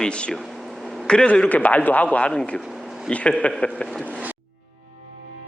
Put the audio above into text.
있슈. 그래서 이렇게 말도 하고 하는겨. 예.